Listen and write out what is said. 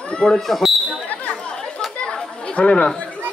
পরেরটা হলো না।